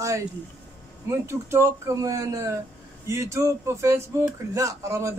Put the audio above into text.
عادي من تيك توك، من يوتيوب، فيسبوك، لا رمضان.